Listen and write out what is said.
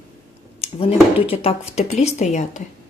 Вони будуть отак в теплі стояти.